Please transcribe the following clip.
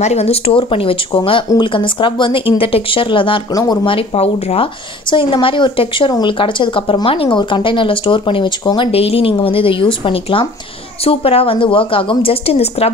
மாதிரி வந்து ஸ்டோர் பண்ணி வச்சுக்கோங்க. உங்களுக்கு அந்த ஸ்க்ரப் வந்து இந்த டெக்ஸ்சரில் தான் இருக்கணும், ஒரு மாதிரி பவுடராக. ஸோ இந்த மாதிரி ஒரு டெக்ஸ்சர் உங்களுக்கு கிடச்சதுக்கப்புறமா நீங்கள் ஒரு கண்டெய்னரில் ஸ்டோர் பண்ணி வச்சுக்கோங்க. டெய்லி நீங்கள் வந்து இதை யூஸ் பண்ணிக்கலாம். சூப்பராக வந்து ஒர்க் ஆகும். ஜஸ்ட் இந்த ஸ்க்ரப்.